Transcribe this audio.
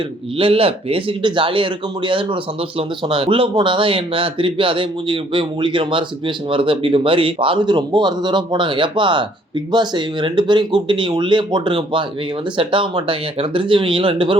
இருக்கும். இல்ல இல்ல பேசிக்கிட்டு ஜாலியா இருக்க முடியாதுன்னு ஒரு சந்தோஷத்துல வந்து சொன்னாங்க. உள்ள போனாதான் என்ன திருப்பி அதே மூஞ்சிக்கு போய் முழிக்கிற மாதிரி சுச்சுவேஷன் வருது அப்படின்ற மாதிரி பார்வதி ரொம்ப வருத்தத்தோட போனாங்க. ஏப்பா பிக் பாஸ் இவங்க ரெண்டு பேரையும் கூப்பிட்டு நீங்க உள்ளே போட்டுருங்கப்பா, இவங்க வந்து செட் ஆக மாட்டாங்க, எனக்கு தெரிஞ்சு இவங்க எல்லாம் ரெண்டு பேரும்.